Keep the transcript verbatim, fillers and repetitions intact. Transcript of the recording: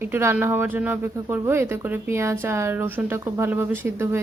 একটু রান্না হওয়ার জন্য অপেক্ষা করব, এতে করে পেঁয়াজ আর রসুনটা খুব ভালোভাবে সিদ্ধ হয়ে।